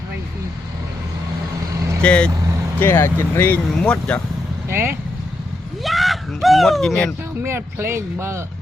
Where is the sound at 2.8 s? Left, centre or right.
Left.